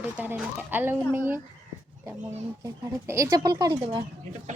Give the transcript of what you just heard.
काढायला काय अलाउड नाही आहे, त्यामुळे मी काय काढत नाही. ए, चप्पल काढी देवा.